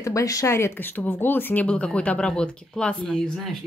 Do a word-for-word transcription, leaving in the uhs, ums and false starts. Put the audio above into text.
Это большая редкость, чтобы в голосе не было какой-то Да, да. обработки. Классно. И знаешь,